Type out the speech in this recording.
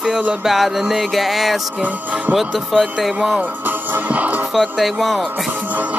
Feel about a nigga asking what the fuck they want. Fuck they want.